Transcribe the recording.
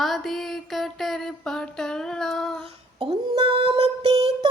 ആദി കട്ടരി പാട്ടല്ല. ഒന്നാമത്തെ.